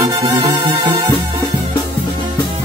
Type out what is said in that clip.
(no speech)